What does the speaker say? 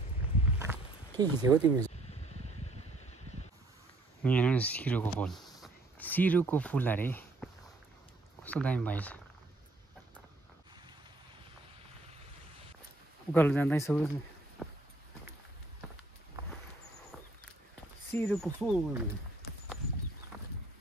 के खिचेको तिमीले? यहाँ हेर्नु न सिरोको फुल, सिरोको फुल अरे, कस्तो दामी भएछ। उकालो जाँदा यसो सिरोको फुल।